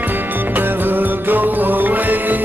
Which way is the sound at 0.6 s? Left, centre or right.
Right.